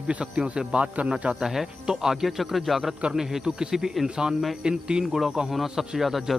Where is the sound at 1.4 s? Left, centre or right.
Centre.